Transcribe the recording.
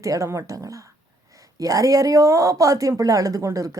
தேட மாட்டாங்களா? யார் யாரையோ பார்த்து என் பிள்ளை அழுது கொண்டு இருக்க.